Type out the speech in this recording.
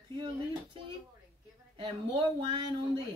Pure leaf tea and more wine on the